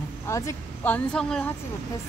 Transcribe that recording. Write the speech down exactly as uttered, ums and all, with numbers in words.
아직 완성을 하지 못했어요.